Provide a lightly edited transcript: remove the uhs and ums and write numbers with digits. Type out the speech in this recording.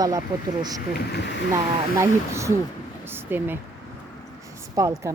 Потрошку на гіпсу з тими з палками.